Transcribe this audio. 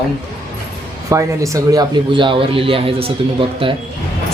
Finally सगळी आपली पूजा आवरलेली आहे, जसं तुम्ही बघताय.